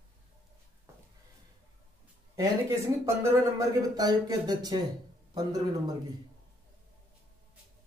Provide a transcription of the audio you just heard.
N के Singh 15वें number के वित्त आयोग के अध्यक्ष हैं, 15वें नंबर के।